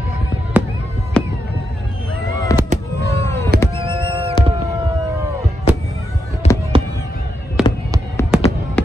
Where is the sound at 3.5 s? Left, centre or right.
Right.